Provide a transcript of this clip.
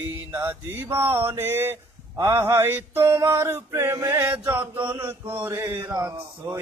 না জীবনে, আহাই তোমার প্রেমে যতন করে রাখছো।